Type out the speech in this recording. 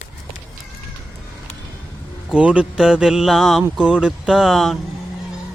கொடுத்ததெல்லாம் கொடுத்தான்.